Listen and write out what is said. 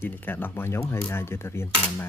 នៃការដោះរបស់ខ្ញុំហើយអាចយកទៅរៀនតាមបាន។